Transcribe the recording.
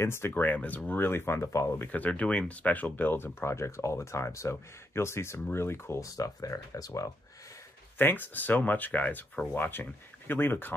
Instagram is really fun to follow because they're doing special builds and projects all the time. So you'll see some really cool stuff there as well. Thanks so much, guys, for watching. If you could leave a comment.